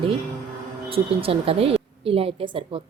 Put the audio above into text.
చూపించాను కదా, ఇలా అయితే సరిపోతుంది.